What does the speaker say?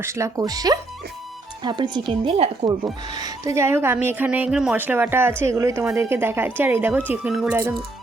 মশলা কষে তারপরে চিকেন দিয়ে করবো। তো যাই হোক, আমি এখানে এগুলো মশলা বাটা আছে, এগুলোই তোমাদেরকে দেখাচ্ছি। আর এই দেখো চিকেনগুলো একদম।